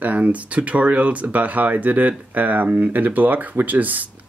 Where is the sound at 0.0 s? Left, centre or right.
Right.